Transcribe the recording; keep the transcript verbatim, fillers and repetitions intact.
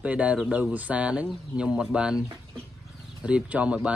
ពេលដែលរដូវវស្សាហ្នឹងខ្ញុំអត់បានរៀបចំឲ្យបាន។